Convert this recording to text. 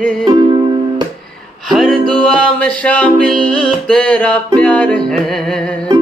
हर दुआ में शामिल तेरा प्यार है।